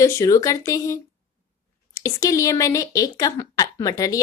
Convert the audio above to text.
तो शुरू करते हैं। इसके लिए मैंने 1 कप मटर लिया।